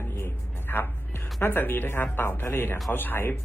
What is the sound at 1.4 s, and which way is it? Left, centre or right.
Speech, left.